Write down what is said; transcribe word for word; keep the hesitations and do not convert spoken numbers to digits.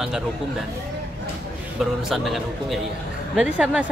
Melanggar hukum dan berurusan dengan hukum ya iya. Berarti sama.